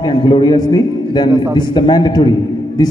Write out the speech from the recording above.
And gloriously, then this is the mandatory. This.